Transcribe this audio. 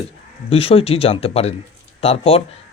বিষয়টি জানতে পারেন। তারপর।